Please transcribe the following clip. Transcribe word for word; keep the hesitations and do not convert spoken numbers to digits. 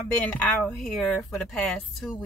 I've been out here for the past two weeks.